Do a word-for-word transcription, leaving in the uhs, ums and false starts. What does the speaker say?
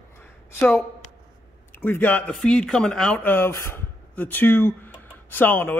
So we've got the feed coming out of the two solenoids.